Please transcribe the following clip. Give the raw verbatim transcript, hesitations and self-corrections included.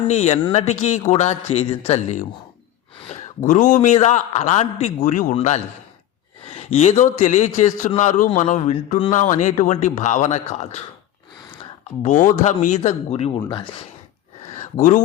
ఎన్నటికీ కూడా ఛేదించలేము. గురువు మీద అలాంటి గురి ఉండాలి. ఏదో తెలియచేస్తున్నారు, మనం వింటున్నాం అనేటువంటి భావన కాదు. బోధ మీద గురి ఉండాలి. గురువు.